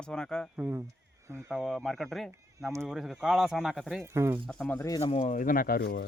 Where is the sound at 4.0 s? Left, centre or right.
Right.